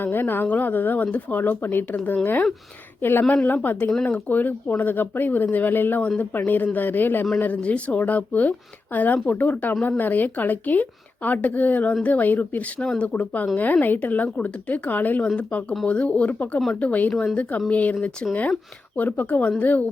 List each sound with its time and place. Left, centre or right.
0.0 s speech: left
6.0 s speech: left
17.1 s speech: centre
17.7 s speech: left